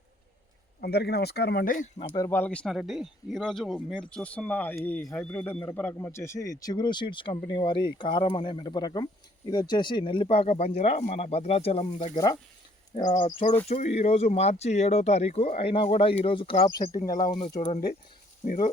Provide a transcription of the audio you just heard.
అందరికీ నమస్కారం అండి. నా పేరు బాలకృష్ణారెడ్డి. ఈరోజు మీరు చూస్తున్న ఈ హైబ్రిడ్ మిరప రకం వచ్చేసి చిగురు సీడ్స్ కంపెనీ వారి కారం అనే మిరప రకం. ఇది వచ్చేసి నెల్లిపాక బంజరా, మన భద్రాచలం దగ్గర. చూడొచ్చు. ఈరోజు మార్చి 7వ తారీఖు అయినా కూడా ఈరోజు క్రాప్ సెట్టింగ్ ఎలా ఉందో చూడండి మీరు.